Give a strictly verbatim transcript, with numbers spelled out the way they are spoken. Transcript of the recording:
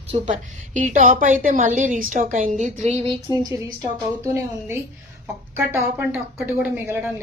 Super. ఈ top అయితే మళ్ళీ రీస్టాక్ అయింది. త్రీ వీక్స్ నుంచి రీస్టాక్ అవుతూనే ఉంది. ఒక్క టాప్ అంటే ఒక్కటి కూడా మిగలడం లేదు.